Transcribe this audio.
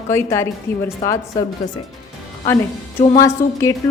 કઈ તારીખથી વરસાદ શરૂ થશે અને ચોમાસું કેટલું.